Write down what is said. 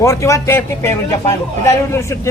4130 pero Japan. Pinalulusot.